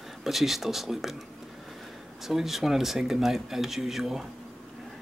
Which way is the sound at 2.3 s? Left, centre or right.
Centre.